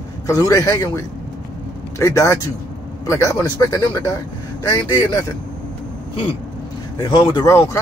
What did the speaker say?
Because of who they hanging with. They die too. But like, I wasn't expecting them to die. They ain't did nothing. They hung with the wrong crowd.